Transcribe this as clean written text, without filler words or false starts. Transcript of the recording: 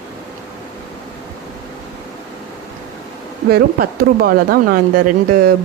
வெறும் 10 ரூபாயில் தான் நான் இந்த ரெண்டு.